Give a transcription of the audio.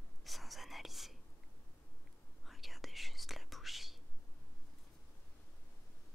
Sans analyser. Regardez juste la bougie.